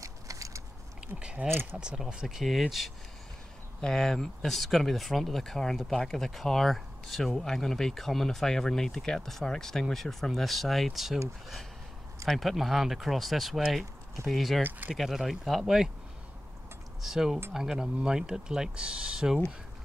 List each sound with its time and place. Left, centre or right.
0.0 s a sound: right
1.0 s speech: centre
1.5 s speech: right
2.2 s speech: centre
12.3 s speech: centre
17.0 s speech: centre